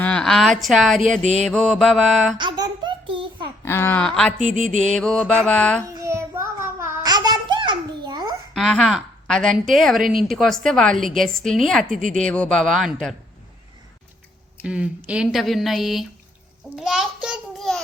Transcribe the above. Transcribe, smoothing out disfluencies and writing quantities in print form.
ఆచార్య దేవో భవ. అదంటే టీచర్. అతిథి దేవో భవ. అదంటే అన్నయ్య. ఆహా, అదంటే ఎవరైనా ఇంటికి వస్తే వాళ్ళని, గెస్ట్ని అతిథి దేవో భవ అంటారు. ఏంటవి ఉన్నాయి? Black and.